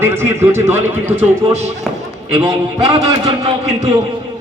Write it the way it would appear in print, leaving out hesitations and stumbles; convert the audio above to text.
দেখছি দুটি দলই কিন্তু চৌকস এবং পরাজয়ের জন্য কিন্তু।